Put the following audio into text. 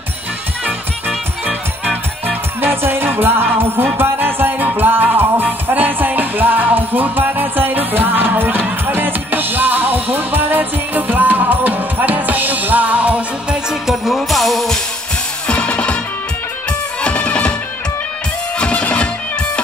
แน่ใจหรือเปล่าพูดมาแน่ใจหรือเปล่าแน่ใจหรือเปล่าพูดมาแน่ใจหรือเปล่า แน่จริงหรือเปล่าพูดมาแน่จริงหรือเปล่า แน่ใจหรือเปล่าฉันไม่ใช่คนหูเบา